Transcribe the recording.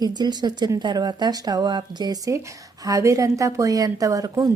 Whistles వచ్చిన తర్వాత stove off చేసి ఆవిరంతా పోయేంత వరకు.